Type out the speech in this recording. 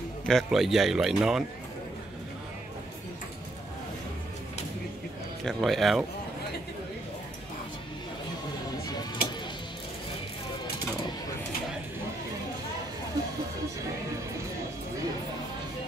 Các loại giày, loại nón, các loại áo.